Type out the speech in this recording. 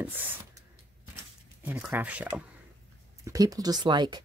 In a craft show. People just like